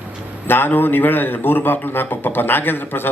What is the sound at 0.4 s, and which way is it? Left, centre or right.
A man's voice, left.